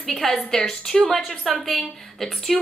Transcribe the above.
Because there's too much of something that's too